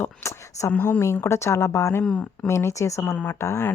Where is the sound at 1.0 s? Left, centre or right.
Left.